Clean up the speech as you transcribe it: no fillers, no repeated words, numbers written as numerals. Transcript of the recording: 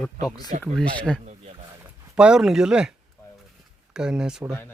Toxic विष आहे. पायावरून गेले काय नाही, सोडा.